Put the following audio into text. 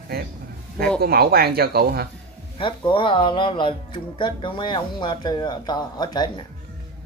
Phép của mẫu ban cho cụ hả? Phép của nó là chung kết của mấy ông ở trên.